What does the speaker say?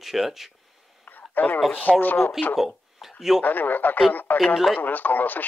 Church of horrible people. Anyway, I can't continue this conversation.